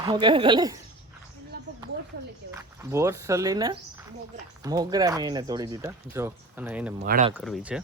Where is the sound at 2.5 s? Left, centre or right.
Centre.